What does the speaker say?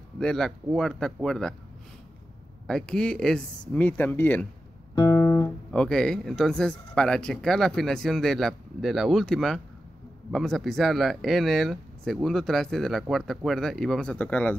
De la cuarta cuerda. Aquí es mi también. Ok, entonces para checar la afinación de la última, vamos a pisarla en el segundo traste de la cuarta cuerda y vamos a tocar las